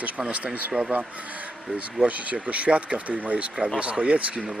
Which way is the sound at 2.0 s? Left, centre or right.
Right.